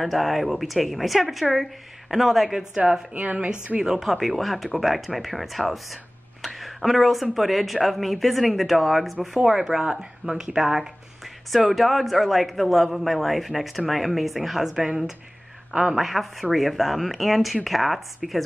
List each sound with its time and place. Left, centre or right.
0.0 s a man's voice: centre
3.2 s a woman's voice: right
3.8 s a man's voice: centre
6.4 s a sound: centre
7.3 s a man's voice: centre
9.3 s speech: centre
11.7 s a man's voice: centre